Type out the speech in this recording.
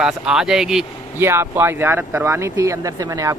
पास आ जाएगी। ये आपको आज ज़ियारत करवानी थी, अंदर से मैंने आपको।